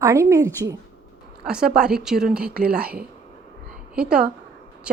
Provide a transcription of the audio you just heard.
आणि मिरची असं बारीक चिरून घेतलेलं आहे. इथं.